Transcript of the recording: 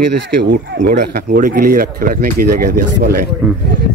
ये तो इसके ऊँट घोड़े के लिए रखने की जगह है, अस्तबल है।